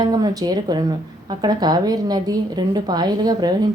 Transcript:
శ్రీరంగమును చేరుకొనెను. అక్కడ కావేరి నది రెండు పాయలుగా ప్రవహించు.